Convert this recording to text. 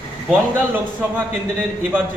বনগাঁ লোকসভা কেন্দ্রের এবার যে